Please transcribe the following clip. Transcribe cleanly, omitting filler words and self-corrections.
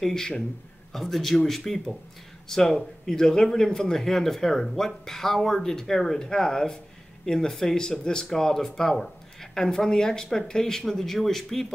Of the Jewish people. So he delivered him from the hand of Herod. What power did Herod have in the face of this God of power? And from the expectation of the Jewish people.